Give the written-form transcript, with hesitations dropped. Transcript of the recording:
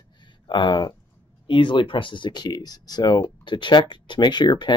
easily presses the keys. So to check, to make sure your pen